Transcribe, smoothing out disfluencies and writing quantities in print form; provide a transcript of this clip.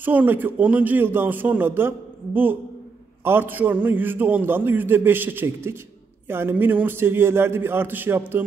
Sonraki 10. yıldan sonra da bu artış oranını %10'dan da %5'e çektik. Yani minimum seviyelerde bir artış yaptığımız.